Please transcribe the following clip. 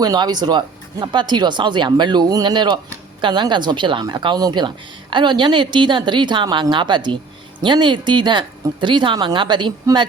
ဝင်သွားပြီဆိုတော့နှစ်ပတ်ထိတော့စောင့်စရာမလိုဘူး။နည်းနည်းတော့ကန်စမ်းကန်ဆွန်ဖြစ်လာမယ်အကောင်းဆုံးဖြစ်လာမယ်အဲ့တော့ညနေတီးတန့်သတိထားမှာ၅ပတ်တီးညနေတီးတန့်သတိထားမှာ၅ပတ်တီးမှတ်။